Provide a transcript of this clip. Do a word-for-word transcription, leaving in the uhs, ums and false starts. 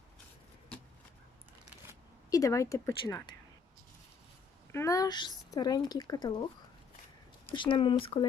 І давайте починати. Наш старенький каталог. Почнемо ми з колекції.